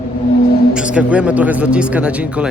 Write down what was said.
Przeskakujemy trochę z lotniska na dzień kolejny.